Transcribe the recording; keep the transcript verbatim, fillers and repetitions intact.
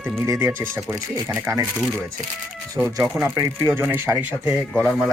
মিলিয়ে দেওয়ার চেষ্টা করেছি। এখানে কানের দুল রয়েছে। সো যখন আপনার এই প্রিয়জনের শাড়ির সাথে গলার মালা।